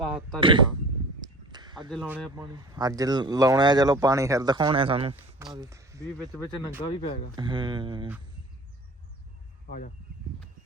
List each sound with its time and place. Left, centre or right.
0.0 s speech: centre
0.3 s speech: centre
1.2 s a sound: centre
1.9 s speech: centre
2.3 s speech: centre
7.0 s speech: centre
7.3 s speech: centre
9.6 s speech: left